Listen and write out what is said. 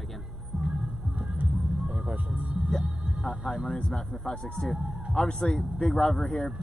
Again. Any questions? Yeah. Hi, my name is Matt from the 562. Obviously, big rivalry here.